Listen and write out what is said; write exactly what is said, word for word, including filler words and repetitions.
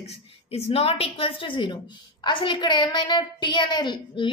Is not equals to zero. అసలు ఇక్కడ ఏమైనా టీ అనే.